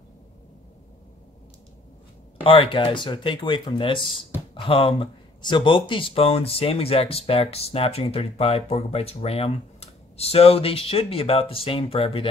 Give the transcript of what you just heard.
Alright guys, so takeaway from this, so both these phones, same exact specs, Snapdragon 35, 4 GB RAM, so they should be about the same for everything.